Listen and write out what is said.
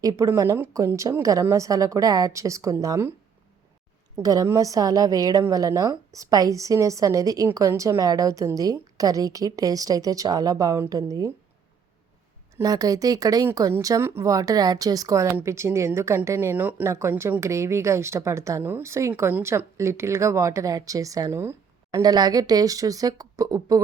ఇప్పుడు మనం కొంచెం గరం మసాలా కూడా యాడ్ చేసుకుందాం. గరం మసాలా వేయడం వలన స్పైసీనెస్ అనేది ఇంకొంచెం యాడ్ అవుతుంది కర్రీకి, టేస్ట్ అయితే చాలా బాగుంటుంది. నాకైతే ఇక్కడ ఇంకొంచెం వాటర్ యాడ్ చేసుకోవాలనిపించింది, ఎందుకంటే నాకు కొంచెం గ్రేవీగా ఇష్టపడతాను. సో ఇంకొంచెం లిటిల్గా వాటర్ యాడ్ చేశాను. అండ్ అలాగే టేస్ట్ చూస్తే ఉప్పు.